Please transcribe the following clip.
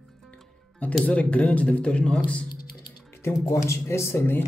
Uma tesoura grande da Victorinox, que tem um corte excelente.